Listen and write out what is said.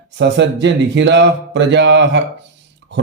ససర్జ నిఖిలాః ప్రజాః.